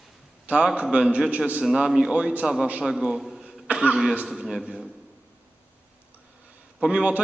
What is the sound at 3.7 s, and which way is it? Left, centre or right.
Speech, right.